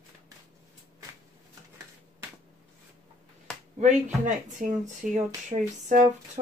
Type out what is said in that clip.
Reconnecting to your true self,